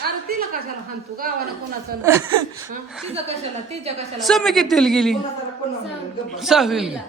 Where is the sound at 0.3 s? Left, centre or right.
Right.